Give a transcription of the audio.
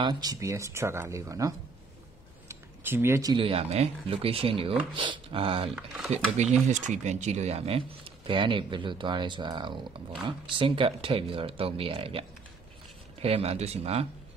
GPS tracker လေးပေါ့နော်။ GPS ကြည့်လို့ရမယ်။ Location တွေကိုlocation history ပြန်ကြည့်လို့ရမယ်ဘယ်ကနေဘယ်လိုသွားလဲဆိုတာဟိုပေါ့နော်။ SIM card ထည့်ပြီးတော့သုံးပေးရတယ်ဗျ။ထဲထဲမှာသူစီမှာ။